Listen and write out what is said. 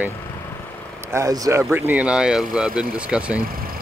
As Brittany and I have been discussing,